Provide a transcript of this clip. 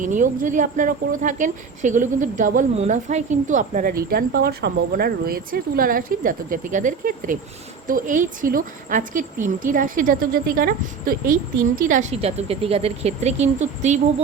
বিনিয়োগ যদি আপনারা করে থাকেন, সেগুলো কিন্তু ডাবল মুনাফায় কিন্তু আপনারা রিটার্ন পাওয়ার সম্ভাবনা রয়েছে তুলা রাশির জাতক জাতিকাদের ক্ষেত্রে। তো এই ছিল আজকে তিনটি রাশির জাতক জাতিকারা। তো এই তিনটি রাশির জাতক জাতিকাদের ক্ষেত্রে কিন্তু ত্রিভুবন।